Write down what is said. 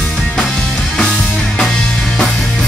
(no speech)